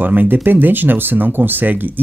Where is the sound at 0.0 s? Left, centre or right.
Right.